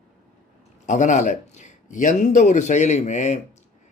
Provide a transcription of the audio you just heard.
அதனால் எந்த ஒரு செயலையுமே